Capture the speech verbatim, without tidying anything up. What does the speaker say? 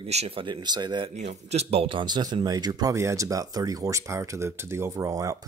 Ignition, if I didn't say that, you know, just bolt-ons, nothing major. Probably adds about thirty horsepower to the to the overall output.